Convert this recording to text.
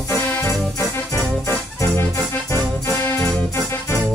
(no speech)